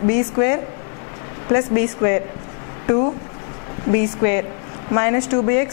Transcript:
B square plus b square 2b square minus 2bx.